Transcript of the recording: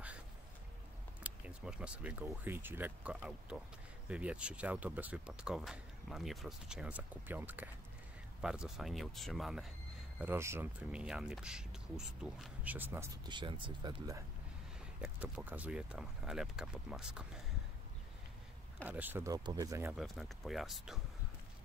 Więc można sobie go uchylić i lekko auto wywietrzyć. Auto bezwypadkowe. Mam je w rozliczeniu za Q5. Bardzo fajnie utrzymane. Rozrząd wymieniany przy 216 tysięcy wedle, jak to pokazuje tam nalepka pod maską. A reszta do opowiedzenia wewnątrz pojazdu.